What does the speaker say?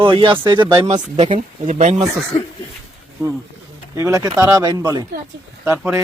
আছে, এই যে বাইন মাছ দেখেন, এই যে বাইন মাছ আছে, এগুলাকে তারা বাইন বলে। তারপরে।